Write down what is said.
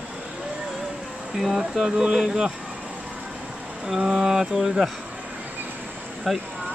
やった、どれだ。あー、どれだ。はい。